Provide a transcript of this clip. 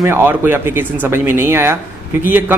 में और कोई एप्लीकेशन समझ में नहीं आया, क्योंकि ये कम।